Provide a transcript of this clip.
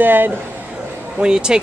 Said when you take